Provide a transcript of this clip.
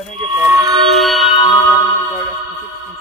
گٔے پرٛابلِم۔ یِمن گاڈن منٛز گاڑِ اَسہِ پھٔسِتھ، یِم۔